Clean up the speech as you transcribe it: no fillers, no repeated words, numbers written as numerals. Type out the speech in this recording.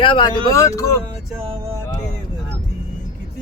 क्या बात है, बहुत खूब. जीवनाच्या वाटेवरती. किती.